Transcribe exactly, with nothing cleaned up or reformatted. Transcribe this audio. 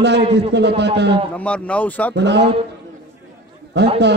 Number नौ सत्र।